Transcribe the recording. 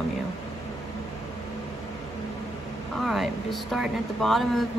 You. All right, I'm just starting at the bottom of